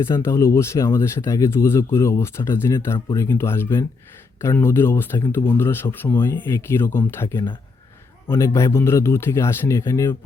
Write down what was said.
চান তাহলে অবশ্যই আমাদের সাথে আগে যোগাযোগ করে অবস্থাটা জেনে তারপরে কিন্তু আসবেন, কারণ নদীর অবস্থা কিন্তু বন্ধুরা সবসময় একই রকম থাকে না। অনেক ভাই বন্ধুরা দূর থেকে আসেন এখানে।